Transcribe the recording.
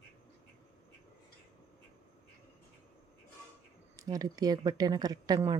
ಆ ರೀತಿಯಾಗಿ ಬಟ್ಟೆನ ಕರೆಕ್ಟಾಗಿ.